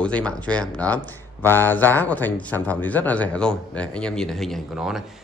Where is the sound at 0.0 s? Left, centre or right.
Centre.